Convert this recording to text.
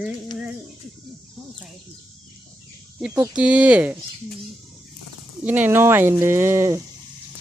อีปุกกี้ อีน้อยๆนี่